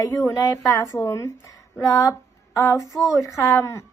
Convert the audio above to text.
อยู่ในป่าฝน Lots of food come.